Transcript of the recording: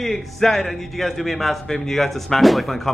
Excited. I need you guys to do me a massive favor. I need you guys to smash the like button, comment